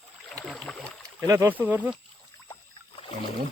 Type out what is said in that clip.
ಎಲ್ಲ ತೋರ್ಸು ತೋರ್ಸು.